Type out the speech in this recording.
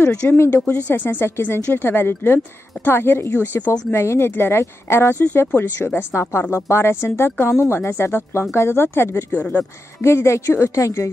Sürücü 1988-ci il təvəllüdlü Tahir Yusifov müəyyən edilərək ərazi üzrə polis şöbəsinə aparılıb. Barəsində qanunla nəzərdə tutulan qaydada tədbir görülüb. Qeyd edək ki, ötən gün.